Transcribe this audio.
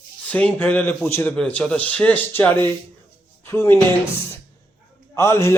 সেমিফাইনালে পৌঁছতে পেরেছে, অর্থাৎ শেষ চারে ফ্লুমিনেন্স আল।